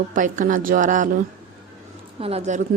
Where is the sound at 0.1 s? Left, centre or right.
Right.